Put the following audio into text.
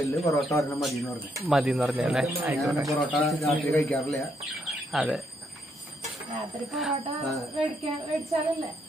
പൊറോട്ട ഒരെണ്ണം മതി എന്ന് പറഞ്ഞു. മതി എന്ന് പറഞ്ഞല്ലേ? ഞാൻ പൊറോട്ട രാത്രി കഴിക്കാറില്ല. അതെ, രാത്രി പൊറോട്ട മേടിച്ചാലല്ലേ.